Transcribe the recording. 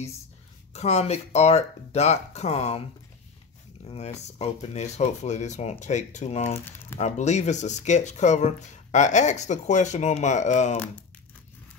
Comicart.com. And let's open this. Hopefully this won't take too long. I believe it's a sketch cover. I asked a question on my